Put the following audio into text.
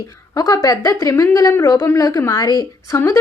ఒక పెద్ద త్రిమింగలం రూపంలోకి మారి సముద్ర.